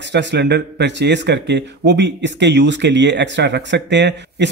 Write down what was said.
Extra cylinder purchase करके वो भी इसके यूज़ के लिए एक्स्ट्रा रख सकते हैं।